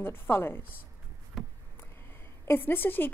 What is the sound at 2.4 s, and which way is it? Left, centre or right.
Speech, left.